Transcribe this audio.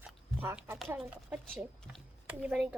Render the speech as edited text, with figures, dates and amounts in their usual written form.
다 아까처럼 똑같이. 이번에도.